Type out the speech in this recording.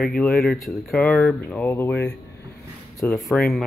Regulator to the carb and all the way to the frame.